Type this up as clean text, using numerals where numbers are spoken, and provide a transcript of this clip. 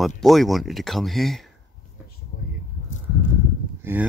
My boy wanted to come here. Yeah.